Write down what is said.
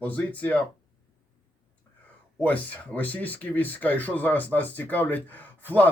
Позиція. Ось російські війська. І що зараз нас цікавлять? Фланг.